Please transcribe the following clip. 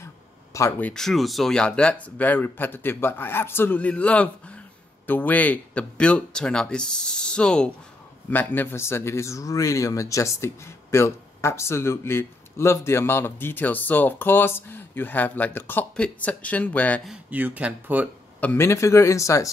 partway through. So yeah, that's very repetitive, but I absolutely love the way the build turned out. It's so magnificent. It is really a majestic build. Absolutely love the amount of details. So of course, you have like the cockpit section where you can put a minifigure inside.